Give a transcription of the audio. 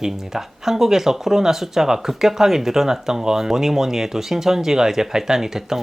입니다. 한국에서 코로나 숫자가 급격하게 늘어났던 건 뭐니뭐니 해도 신천지가 이제 발단이 됐던.